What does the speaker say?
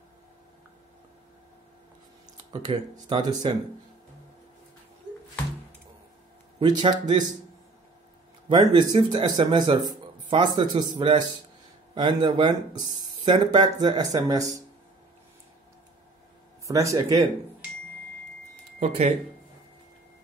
Okay, start to send. We check this. When received SMS, fast to flash, and when send back the SMS, flash again. Okay.